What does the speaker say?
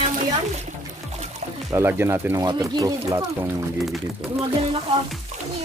Lalagyan natin ng waterproof lahat tong gilid nito. Gumaganon ako.